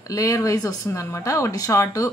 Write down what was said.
Layer wise వస్తుంది అనమాట. ఒకటి షార్ట్.